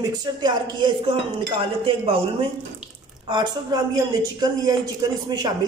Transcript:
Mixture तैयार किया है, इसको हम निकाल लेते हैं एक बाउल में। 800 ग्राम ये हमने चिकन लिया है, चिकन इसमें शामिल।